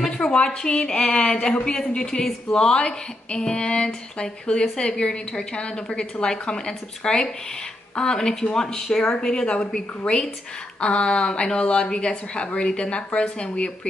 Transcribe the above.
Much for watching, and I hope you guys enjoyed today's vlog. And like Julio said, if you're new to our channel, don't forget to like, comment, and subscribe. And if you want to share our video, that would be great. I know a lot of you guys have already done that for us, and we appreciate.